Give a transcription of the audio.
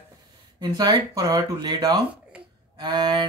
Inside for her to lay down. And